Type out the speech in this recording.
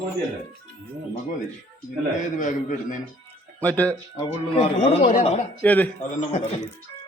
നമുക്ക് മതി. ഏത് ബാഗിൽ ഇടുന്നതിന്? മറ്റേ ആ ഫുള്ള് നാറി. ഏത്? അതന്നെ കൊണ്ടാ.